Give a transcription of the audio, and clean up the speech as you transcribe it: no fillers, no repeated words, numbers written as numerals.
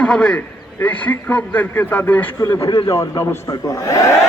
হবে এই শিক্ষকদেরকে তাদের স্কুলে ফিরে যাওয়ার ব্যবস্থা করা।